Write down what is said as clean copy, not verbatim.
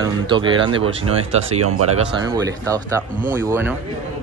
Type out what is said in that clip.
Un toque grande porque si no estas se iban para casa también, porque el estado está muy bueno.